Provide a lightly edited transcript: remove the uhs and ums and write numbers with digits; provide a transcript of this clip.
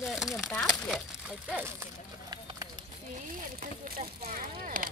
In a basket like this. See, and it comes with a hat.